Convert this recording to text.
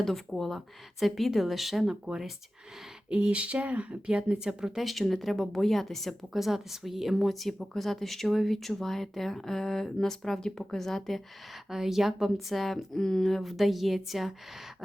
Довкола. Це піде лише на користь. І ще п'ятниця про те, що не треба боятися показати свої емоції, показати, що ви відчуваєте, насправді показати, як вам це вдається.